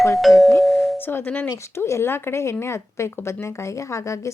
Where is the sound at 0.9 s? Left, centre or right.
Left.